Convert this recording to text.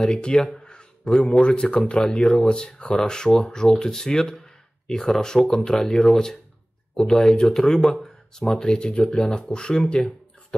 Реке вы можете контролировать хорошо желтый цвет и хорошо контролировать, куда идет рыба, смотреть, идет ли она в кувшинке, в